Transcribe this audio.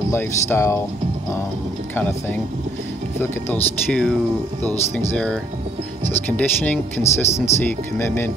Lifestyle kind of thing. If you look at those things there, it says conditioning, consistency, commitment,